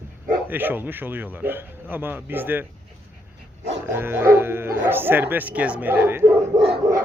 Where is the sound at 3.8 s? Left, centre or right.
Right.